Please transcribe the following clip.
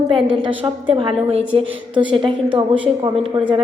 প্যান্ডেলটা সবচেয়ে ভালো হয়েছে, তো সেটা কিন্তু অবশ্যই কমেন্ট করে জানাবে।